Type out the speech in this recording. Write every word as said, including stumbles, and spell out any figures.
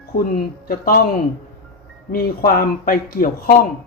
คุณจะต้อง มีความไปเกี่ยวข้อง